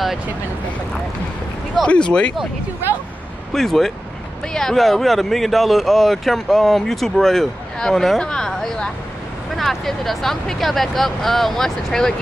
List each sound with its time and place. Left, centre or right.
1.8 s speech: centre
3.5 s speech: centre